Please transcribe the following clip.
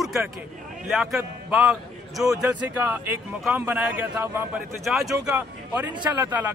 करके लियाकत बाग जो जलसे का एक मुकाम बनाया गया था वहाँ पर एहतजाज होगा और इंशाअल्लाह ताला।